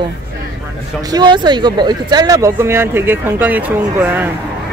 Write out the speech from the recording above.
키워서 이거 뭐 이렇게 잘라 먹으면 되게 건강에 좋은 거야.